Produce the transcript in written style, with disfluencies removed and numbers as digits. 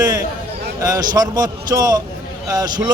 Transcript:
সর্বোচ্চ 16।